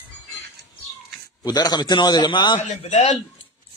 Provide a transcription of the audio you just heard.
وده رقم 2 اهو يا جماعة. معلم بلال.